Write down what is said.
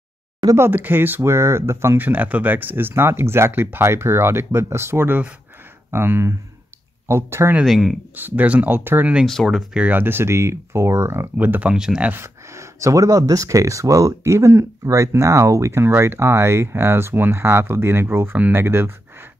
What about the case where the function f of x is not exactly pi periodic, but a sort of alternating, there's an alternating sort of periodicity for with the function f. So what about this case? Well, even right now, we can write I as 1/2 of the integral from negative